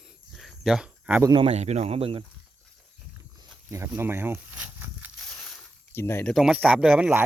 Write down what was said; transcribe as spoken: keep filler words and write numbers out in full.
เดี๋ยวหาเบิ่งหน่อไม้ให้พี่น้องเขาเบิ่งกัน นี่ครับหน่อไม้เฮา กินได้เดี๋ยวต้องมาสับด้วยครับมันหลาย